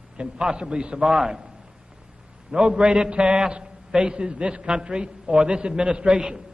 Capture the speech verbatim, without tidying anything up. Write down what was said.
Can possibly survive. No greater task faces this country or this administration.